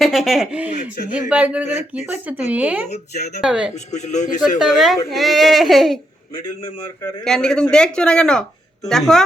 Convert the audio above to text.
জিভ বার করে করে কি করছো তুমি? कुछ कुछ लोग কি করতে হবে? এই मिडिल में मार्कर है। ক্যান্ডিকে তুমি দেখছো না কেন? দেখো।